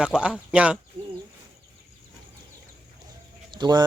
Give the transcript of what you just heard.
Ako ah. Nya. Ito nga.